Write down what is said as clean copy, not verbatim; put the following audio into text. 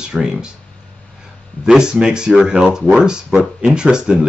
Streams. This makes your health worse, but interestingly,